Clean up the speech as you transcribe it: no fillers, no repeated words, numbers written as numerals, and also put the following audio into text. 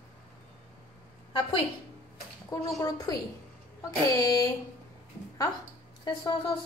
啊呸，咕噜咕噜呸，OK，好，再收收。